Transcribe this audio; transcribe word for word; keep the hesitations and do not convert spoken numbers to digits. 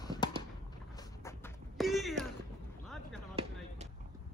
いや、マジでハマってない。